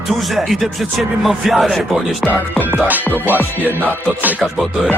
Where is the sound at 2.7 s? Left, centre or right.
Right.